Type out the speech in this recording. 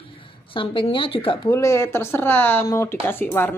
Sampingnya juga boleh, terserah mau dikasih warna.